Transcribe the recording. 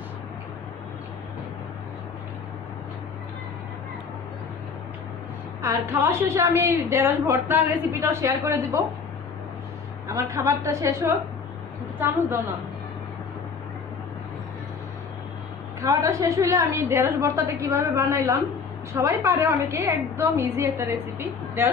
আর খাওয়া শেষে আমি ঢেঁড়স ভর্তার রেসিপিটাও শেয়ার করে দিব। আমার খাবারটা শেষ হোক, চামচ দাও না। খাওয়াটা শেষ হইলে আমি ঢেঁড়স ভর্তাটা কিভাবে বানাইলাম, সবাই পারে অনেকে, একদম ইজি একটা রেসিপি। ঢেঁড়স।